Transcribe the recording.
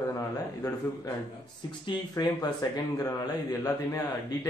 இதோட 60 frame per செகண்ட்ங்கிறனால இது எல்லாத்தையுமே டீட்டெயில்.